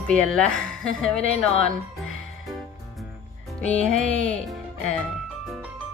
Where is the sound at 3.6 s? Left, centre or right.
Centre.